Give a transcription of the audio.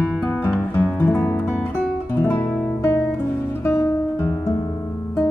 (no speech)